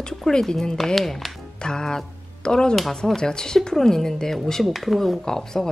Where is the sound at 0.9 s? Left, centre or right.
Centre.